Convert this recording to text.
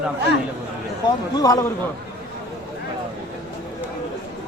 কম তুই ভালো করে কর।